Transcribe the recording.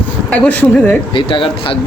একবার শুনে দেখ। এই টাকার থাকবে।